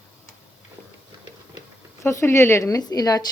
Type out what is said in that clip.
Fasulyelerimiz ilaç.